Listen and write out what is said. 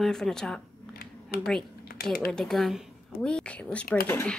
From the top and break it with the gun. Okay, let's break it.